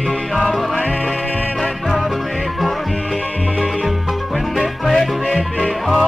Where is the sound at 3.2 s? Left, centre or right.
Left.